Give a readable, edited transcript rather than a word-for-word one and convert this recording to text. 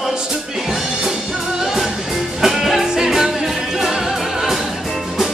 Wants to be.